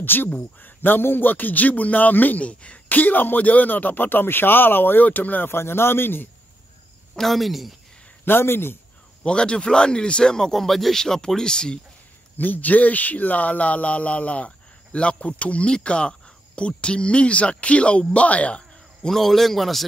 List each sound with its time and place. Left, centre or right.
0.0 s a man's voice: left
2.9 s a man's voice: left
5.0 s a man's voice: left
5.5 s speech: left
7.2 s a man's voice: centre
8.3 s speech: left
9.2 s speech: centre
12.4 s speech: left
19.0 s a man's voice: centre